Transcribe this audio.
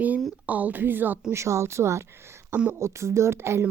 1666 var. Ama 34 elmas.